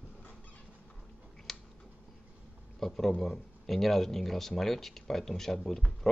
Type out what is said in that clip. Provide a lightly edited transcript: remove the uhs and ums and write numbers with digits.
Попробуем. Я ни разу не играл в самолетики, поэтому сейчас буду.